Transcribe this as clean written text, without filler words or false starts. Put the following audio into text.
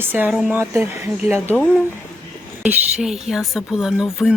Аромати для дому. І ще я забула новинку.